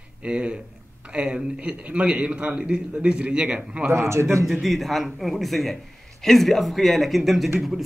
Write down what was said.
Magacii mataqana la dhihi jiray iyaga muxuu ahaa? Jadiid. Dam Jadiid ahaan inuu ku dhisan yahay, xisbi afku ka yahay, laakiin Damul Jadiid buu ku.